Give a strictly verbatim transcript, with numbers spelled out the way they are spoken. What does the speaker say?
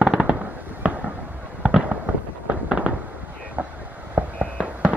Yeah. Uh,